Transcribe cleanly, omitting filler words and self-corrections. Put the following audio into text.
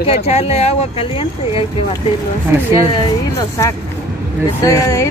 Hay que echarle agua caliente y hay que batirlo así, ya de ahí lo saca. Entonces de ahí.